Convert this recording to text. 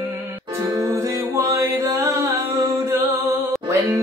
To the wide outdoors. When